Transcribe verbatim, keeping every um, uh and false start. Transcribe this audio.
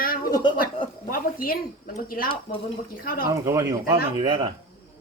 เขาก็ขวดบ่บ่กิน มันบ่กินเหล้าบ่บ่บ่กินข้าวดอก เอามันก็ว่าหิวข้าวมันทีแรกอ่ะ